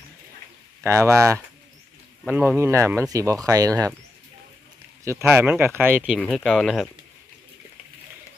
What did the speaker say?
กะว่า มันบ่มีน้ำมันสิบ่ไข่นะครับ สุดท้ายมันก็ไข่ถิ่มคือเก่านะครับ